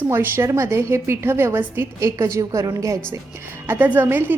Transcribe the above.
मॉइश्चरमध्ये हे पिठं व्यवस्थित एकजीव करून घ्यायचे. आता जमेल.